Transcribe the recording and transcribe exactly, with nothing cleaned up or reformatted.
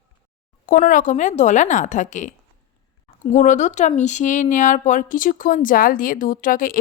কোনো রকমের দলা না থাকে। গুঁড়ো দুধটা মিশিয়ে নেওয়ার পর কিছুক্ষণ জাল দিয়ে দুধটাকে।